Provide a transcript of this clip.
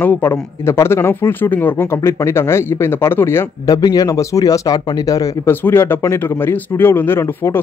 படம். இந்த படத்துக்கான ஃபுல் ஷூட்டிங் ஒர்க்கும் கம்ப்ளீட் பண்ணிட்டாங்க. இப்போ இந்த படத்துடைய டப்பிங்கை நம்ம சூர்யா ஸ்டார்ட் பண்ணிட்டாரு. இப்போ சூர்யா டப் பண்ணிட்டு இருக்க மாதிரி ஸ்டுடியோல வந்து ரெண்டு போட்டோ.